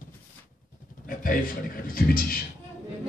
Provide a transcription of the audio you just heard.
na taifa likatuthibitisha.